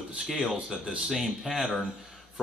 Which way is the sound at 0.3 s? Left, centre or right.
Centre.